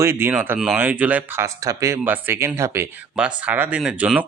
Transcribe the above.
ওই দিন অর্থাৎ 9 জুলাই ফার্স্ট হাফে বা সেকেন্ড হাফে বা সারা দিনের জন্য।